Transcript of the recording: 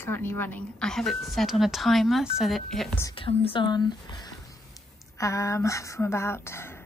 Currently running. I have it set on a timer so that it comes on from about